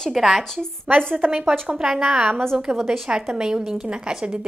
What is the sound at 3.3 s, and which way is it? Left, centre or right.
A woman's voice, centre.